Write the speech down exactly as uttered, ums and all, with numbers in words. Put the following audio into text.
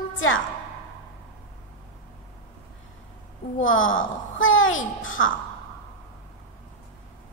脚。我会跑。